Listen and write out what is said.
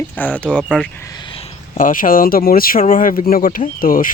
তো আপনার সাধারণত মরিচ সরবরাহে বিঘ্ন ঘটে। তো।